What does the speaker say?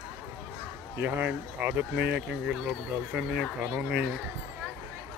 यहाँ आदत नहीं है क्योंकि लोग डालते नहीं है, कानून नहीं है।